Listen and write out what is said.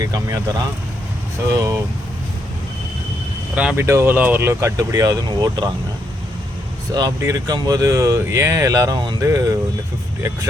கம்மியாக தரான். ஸோ ரேபிடோவில் ஓரளவு கட்டுப்படி ஆகுதுன்னு ஓட்டுறாங்க. ஸோ அப்படி இருக்கும்போது ஏன் எல்லோரும் வந்து இந்த 50 எக்ஸ்ட்ரா